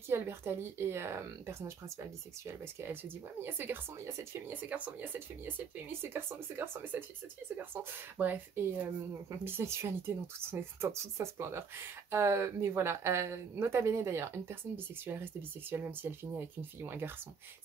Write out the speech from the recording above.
Qui Albertalli est personnage principal bisexuel parce qu'elle se dit ouais mais il y a ce garçon, mais il y a cette fille, mais il y a ce garçon, mais il y a cette fille, mais il y a cette fille, mais ce garçon, mais ce garçon, mais cette fille, cette fille, ce garçon. Bref, et bisexualité dans toute sa splendeur. Mais voilà, nota bene d'ailleurs, une personne bisexuelle reste bisexuelle même si elle finit avec une fille ou un garçon.